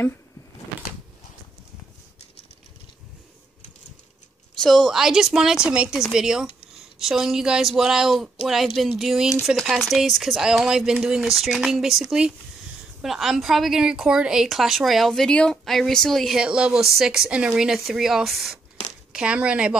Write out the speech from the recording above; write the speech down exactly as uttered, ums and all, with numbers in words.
So I just wanted to make this video showing you guys what I what I've been doing for the past days, because I all I've been doing is streaming basically. But I'm probably gonna record a Clash Royale video. I recently hit level six in Arena three off camera, and I bought